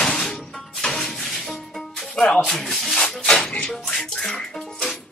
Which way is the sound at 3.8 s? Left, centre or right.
Centre.